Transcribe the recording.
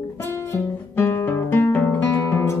(no speech)